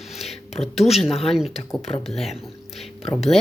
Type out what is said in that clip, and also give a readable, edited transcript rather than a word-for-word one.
Про дуже нагальну таку проблему. Проблему.